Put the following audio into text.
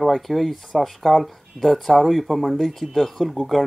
چارواکي وایي، سږکال د څارویو په منډۍ کې د خلکو ګڼه.